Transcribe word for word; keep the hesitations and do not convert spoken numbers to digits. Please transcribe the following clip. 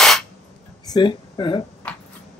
See? Uh-huh.